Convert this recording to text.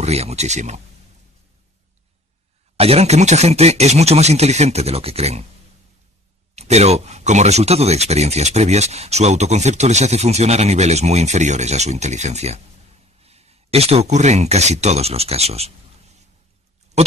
Aburría muchísimo. Hallarán que mucha gente es mucho más inteligente de lo que creen. Pero, como resultado de experiencias previas, su autoconcepto les hace funcionar a niveles muy inferiores a su inteligencia. Esto ocurre en casi todos los casos.